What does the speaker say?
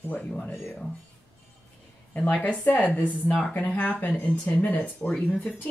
what you want to do. And like I said, this is not going to happen in 10 minutes or even 15.